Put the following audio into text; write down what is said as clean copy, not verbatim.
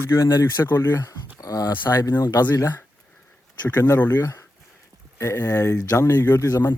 Güvenleri yüksek oluyor. Sahibinin gazıyla çökenler oluyor. Canlıyı gördüğü zaman.